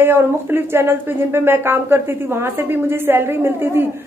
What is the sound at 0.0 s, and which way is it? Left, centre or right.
A woman's voice, right.